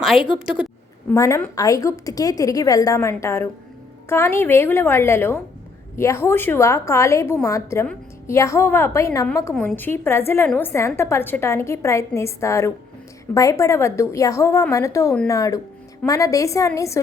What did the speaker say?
మనం ఐగుప్తుకే తిరిగి వెళ్దామంటారు. కానీ వేగుల వాళ్లలో యెహోషువ, కాలేబు మాత్రం యెహోవాపై నమ్మకముంచి ప్రజలను శాంతపరచటానికి ప్రయత్నిస్తారు. భయపడవద్దు, యెహోవా మనతో ఉన్నాడు. మన దేశాన్ని.